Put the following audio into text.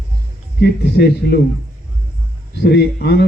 కీర్తిశేషులు శ్రీ ఆనం.